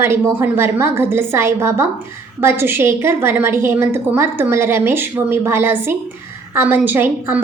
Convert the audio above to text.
Mohan Varma, Gadula Saibaba, Bachu Shekhar, Vanamadi Hemant Kumar, Tummala Ramesh, Ummi Balaji, Aman Jain,